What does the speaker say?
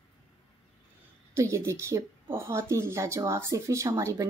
तो ये देखिए बहुत ही लाजवाब सी फ़िश हमारी बनी।